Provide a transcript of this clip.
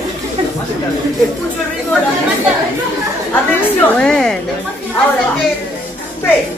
Escucho el ritmo de la música. Atención. Bueno. Ahora va. P.